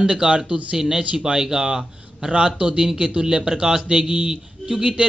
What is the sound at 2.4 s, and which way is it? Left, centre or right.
A man's voice, right.